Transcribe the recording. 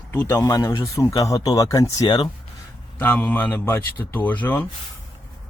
Тут у мене вже сумка готова, консерв. Там у мене, бачите, теж он.